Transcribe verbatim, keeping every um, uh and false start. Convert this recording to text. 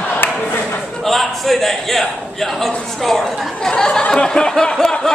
I like to see that, yeah. Yeah, I hope you start.